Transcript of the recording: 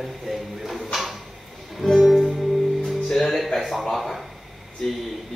เพลงฤดูร้อน เชลเล่นไปสองรอบก่อน G.